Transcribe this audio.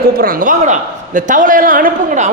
கூப்பிடுறாங்க, வாங்கடா இந்த தவளையெல்லாம் அனுப்புங்கடா.